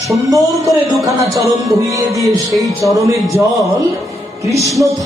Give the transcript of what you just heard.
সুন্দর করে দুখানা চরণ ধুইয়ে দিয়ে সেই চরণের জল কৃষ্ণ।